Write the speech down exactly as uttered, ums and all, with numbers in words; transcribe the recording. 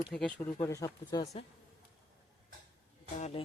থেকে শুরু করে সব কিছু আছে। তাহলে।